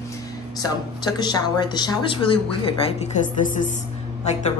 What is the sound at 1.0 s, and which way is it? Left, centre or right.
A man's voice, centre.